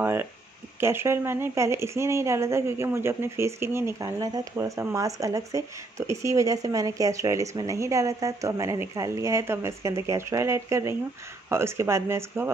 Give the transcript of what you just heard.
और castor oil मैंने पहले इसलिए नहीं डाला था क्योंकि मुझे अपने फेस के लिए निकालना था थोड़ा सा मास्क अलग से, तो इसी वजह से मैंने कैस्टर ऑयल इसमें नहीं डाला था। तो अब मैंने निकाल लिया है, तो अब मैं इसके अंदर castor oil add कर रही हूँ और उसके बाद मैं इसको।